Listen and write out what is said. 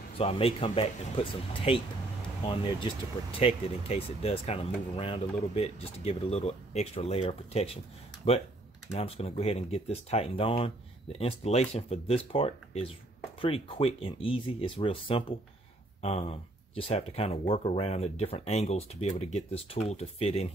So I may come back and put some tape on there just to protect it in case it does kind of move around a little bit, just to give it a little extra layer of protection. But now I'm just going to go ahead and get this tightened on. The installation for this part is pretty quick and easy. It's real simple. Just have to kind of work around the different angles to be able to get this tool to fit in.